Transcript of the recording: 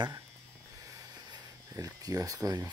El kiosco de